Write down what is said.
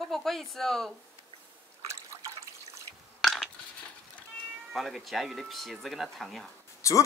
婆婆过一次哦。把那个鲣鱼的皮子给它烫一下。猪。